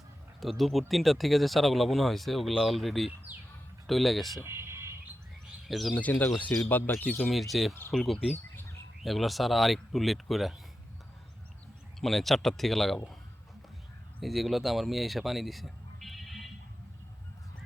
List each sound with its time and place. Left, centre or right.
0.3 s speech: centre
4.4 s a sound: right
5.6 s speech: centre
5.9 s speech: left
7.3 s speech: centre
11.9 s speech: centre
14.2 s speech: centre